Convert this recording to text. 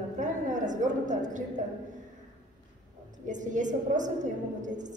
Правильно, развернуто, открыто. Если есть вопросы, то я могу ответить.